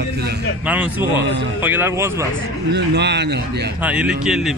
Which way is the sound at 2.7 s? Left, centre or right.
Right.